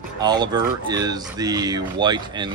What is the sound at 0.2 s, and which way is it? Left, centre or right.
Speech, centre.